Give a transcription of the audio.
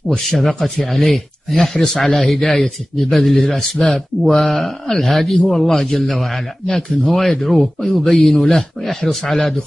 والشفقة عليه، فيحرص على هدايته ببذل الأسباب، والهادي هو الله جل وعلا، لكن هو يدعوه ويبين له ويحرص على.